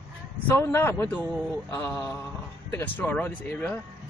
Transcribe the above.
So now I'm going to take a stroll around this area.